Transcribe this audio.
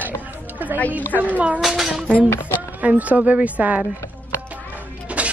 Because I leave tomorrow and I'm so very sad.